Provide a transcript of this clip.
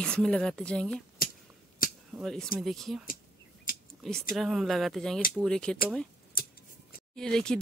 इसमें लगाते जाएंगे और इसमें देखिए इस तरह हम लगाते जाएंगे पूरे खेतों में। ये देखिए।